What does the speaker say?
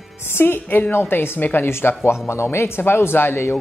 Se ele não tem esse mecanismo da corda manualmente, você vai usar ele aí.